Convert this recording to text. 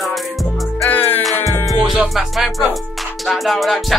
Hey. Balls on mass, my bro. Like that, with that chat.